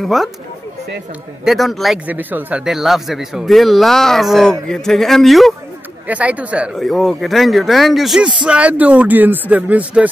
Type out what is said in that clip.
What? Say something. They don't like JB Soul, sir. They love JB Soul. They love. Yes, sir. Okay, thank you. And you? Yes, I too, sir. Okay, thank you, thank you. This side the audience, that means the